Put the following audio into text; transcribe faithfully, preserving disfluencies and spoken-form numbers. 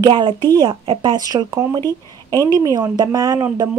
Galatea, a pastoral comedy, Endymion, The Man on the Moon.